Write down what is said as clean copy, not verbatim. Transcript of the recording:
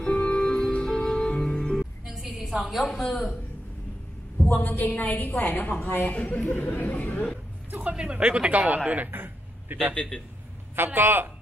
1442ยกมือ พวงกางเกงในที่แขวนนะของใครอะ ทุกคนเป็นเหมือน เฮ้ยกูติดกล้องเหรอดูหน่อย ติดติดติด ครับก็